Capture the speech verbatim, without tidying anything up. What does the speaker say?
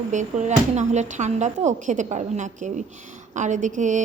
বের করে রাখি, না হলে ঠান্ডা তো খেতে পারবে না কেউই। আর এদিকে।